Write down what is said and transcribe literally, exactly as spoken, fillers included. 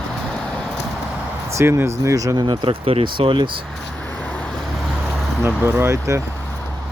Ціни знижені на тракторі Соліс. Набирайте.